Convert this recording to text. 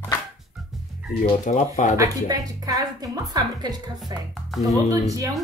E outra lapada aqui. Aqui perto de casa tem uma fábrica de café. Todo dia é um